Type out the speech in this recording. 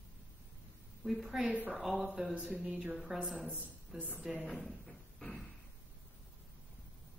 We pray for all of those who need your presence this day.